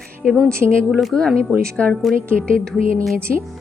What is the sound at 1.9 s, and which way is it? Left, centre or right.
A woman's voice, centre.